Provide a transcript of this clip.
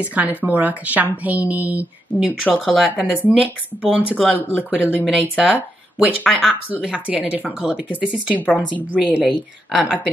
Is kind of more like a champagne-y neutral colour. Then there's NYX Born to Glow Liquid Illuminator, which I absolutely have to get in a different colour because this is too bronzy, really. I've been